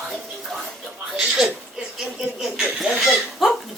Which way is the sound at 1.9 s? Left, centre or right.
Centre.